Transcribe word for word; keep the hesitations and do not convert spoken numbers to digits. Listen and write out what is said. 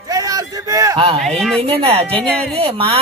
ಹಾ, ಇನ್ನು ಇನ್ನೇನ ಜನವರಿ.